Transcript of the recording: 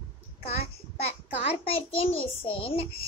Carpathian is in.